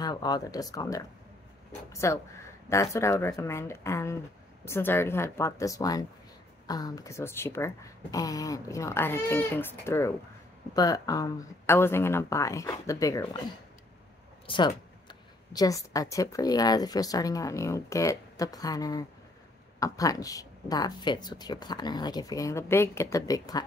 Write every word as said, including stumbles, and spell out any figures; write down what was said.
Have all the disc on there. So that's what I would recommend. And since I already had bought this one, um, because it was cheaper, and you know, I didn't think things through, but um, I wasn't gonna buy the bigger one. So just a tip for you guys, if you're starting out new, get the planner a punch that fits with your planner. Like if you're getting the big, get the big plan.